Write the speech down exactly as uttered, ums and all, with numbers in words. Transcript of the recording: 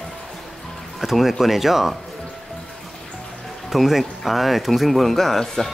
아, 동생 꺼내죠? 동생, 아, 동생 보는 거야? 알았어.